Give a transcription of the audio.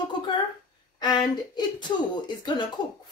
Cooker, and it too is gonna cook.